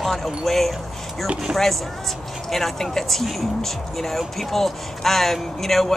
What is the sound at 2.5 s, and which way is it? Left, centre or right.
Speech, centre.